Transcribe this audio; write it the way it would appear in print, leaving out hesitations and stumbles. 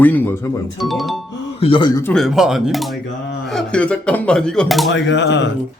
보이는 거야 설마 이거? 야, 이거 좀 에바 아님? Oh my god. 야, 잠깐만, 이건 Oh my god.